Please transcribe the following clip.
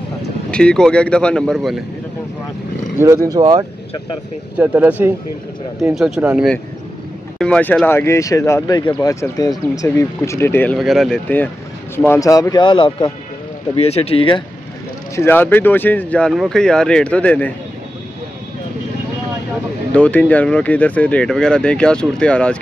ठीक हो गया। एक दफ़ा नंबर बोलें। 0308 7580 394। माशाल्लाह आगे शहजाद भाई के पास चलते हैं, उनसे भी कुछ डिटेल वगैरह लेते हैं। उस्मान साहब, क्या हाल आपका? तबीयत से ठीक है? शहजाद भाई, दो तीन जानवरों के यार रेट तो दे दें, दो तीन जानवरों के इधर से रेट वगैरह दें, क्या सूरत हाल आज?